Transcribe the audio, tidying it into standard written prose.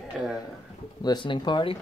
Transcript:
Yeah. Listening party?